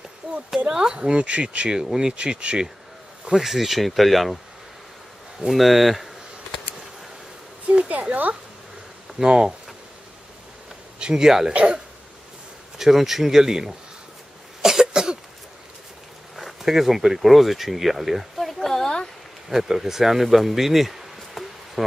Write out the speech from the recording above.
Utero? Un ucicci, un icicci. Come si dice in italiano? Un Cimitero? No. Cinghiale. C'era un cinghialino. Sai che sono pericolosi i cinghiali, eh? Perché? Perché se hanno i bambini sono